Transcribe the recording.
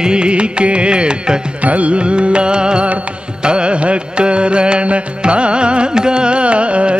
கேட்ட நல்லார் அகக்கரண நான்கா.